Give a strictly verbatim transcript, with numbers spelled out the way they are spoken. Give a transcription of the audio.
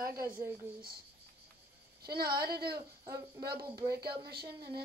I got Zergoose. So no, I had to do a rebel breakout mission and then.